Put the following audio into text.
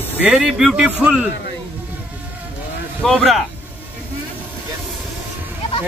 Very beautiful cobra.